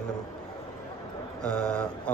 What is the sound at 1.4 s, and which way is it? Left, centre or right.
Speech, centre.